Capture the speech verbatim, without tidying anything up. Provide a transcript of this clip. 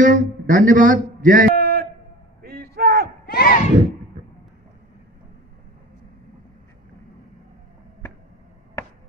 धन्यवाद। जय।